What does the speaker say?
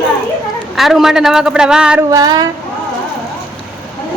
આરુ માટે નવા કપડા. વાહ આરુ, વાહ.